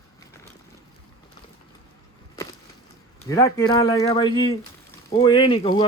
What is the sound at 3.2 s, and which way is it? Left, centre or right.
Speech, centre.